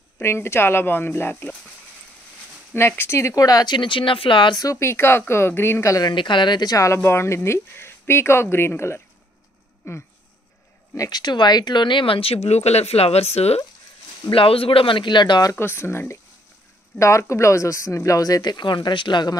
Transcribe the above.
Print చాలా బాగుంది బ్లాక్లో. నెక్స్ట్ ఇది కూడా చిన్న చిన్న flowers, peacock green colour అండి. కలర్ అయితే చాలా బాగుండింది, peacock green colour. Next వైట్లోనే మంచి blue colour flowers. Blouse కూడా మనకి ఇలా డార్క్ వస్తుందండి, డార్క్ బ్లౌజ్ వస్తుంది. బ్లౌజ్ అయితే కాంట్రాస్ట్ లాగా.